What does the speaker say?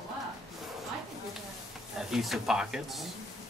Adhesive pockets.